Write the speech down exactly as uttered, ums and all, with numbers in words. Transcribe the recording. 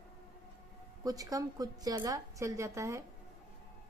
कुछ कम कुछ ज़्यादा चल जाता है।